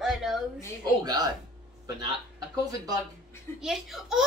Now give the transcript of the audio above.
My nose. Maybe. Oh God. But not a COVID bug. Yes.